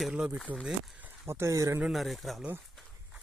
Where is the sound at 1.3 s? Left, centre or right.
Right.